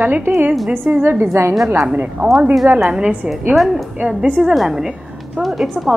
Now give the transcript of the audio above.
Reality is this is a designer laminate. All these are laminates here. Even this is a laminate. So it's a